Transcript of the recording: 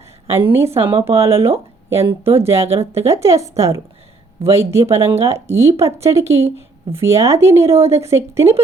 అన్నీ సమపాలలో ఎంతో జాగ్రత్తగా చేస్తారు. వైద్యపరంగా ఈ పచ్చడికి వ్యాధి నిరోధక శక్తిని.